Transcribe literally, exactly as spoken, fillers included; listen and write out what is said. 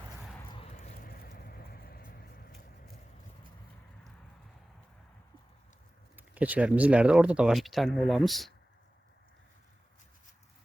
Keçilerimiz ileride. Orada da var bir tane oğlağımız.